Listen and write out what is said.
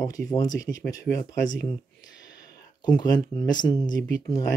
Auch die wollen sich nicht mit höherpreisigen Konkurrenten messen. Sie bieten rein.